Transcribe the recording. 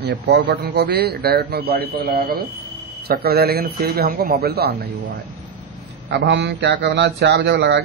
ये power button को भी डायरेक्ट में बॉडी पर लगाकर चेक कर दिया, लेकिन फिर भी हमको मोबाइल तो ऑन नहीं हुआ है। अब हम क्या करना, चार्जर लगा।